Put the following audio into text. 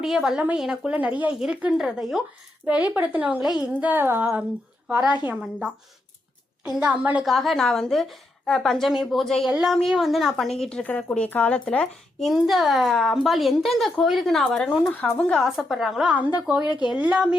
வல்லமை எனக்குள்ளே நிறைய இருக்குன்றதையும் வெளிப்படுத்தினவங்களே இந்த வாராகி அம்மன் தான். இந்த அம்மனுக்காக நான் வந்து பஞ்சமி பூஜை எல்லாமே வந்து நான் பண்ணிக்கிட்டு இருக்கக்கூடிய காலத்தில் இந்த அம்பாள் எந்தெந்த கோயிலுக்கு நான் வரணும்னு அவங்க ஆசைப்படுறாங்களோ அந்த கோவிலுக்கு எல்லாமே.